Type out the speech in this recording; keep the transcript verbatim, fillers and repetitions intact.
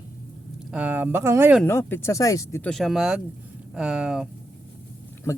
Uh, baka ngayon, no, pizza size dito siya mag uh, mag